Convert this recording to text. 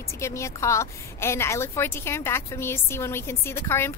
To give me a call, and I look forward to hearing back from you, see when we can see the car in